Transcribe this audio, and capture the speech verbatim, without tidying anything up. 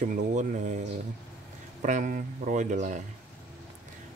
ចំនួនប្រាំរយដុល្លារ។